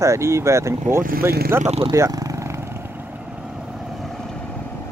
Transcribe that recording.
Thể đi về thành phố Hồ Chí Minh rất là thuận tiện.